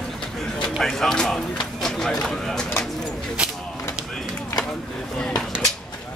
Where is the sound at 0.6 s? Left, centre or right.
Centre.